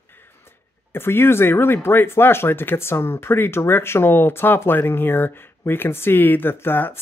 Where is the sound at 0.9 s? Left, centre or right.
Left.